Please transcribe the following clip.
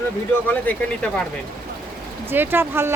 Video কলে দেখে নিতে পারবেন। যেটা ভাল।